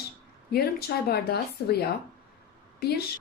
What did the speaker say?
Yarım çay bardağı sıvı yağ, 1